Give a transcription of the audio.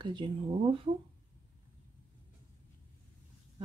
De novo.